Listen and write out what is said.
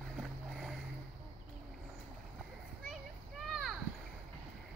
It's my frog.